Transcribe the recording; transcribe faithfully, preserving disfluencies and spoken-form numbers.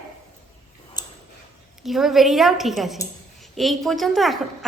কীভাবে বেরিয়ে যাও ঠিক আছে, এই পর্যন্ত এখন।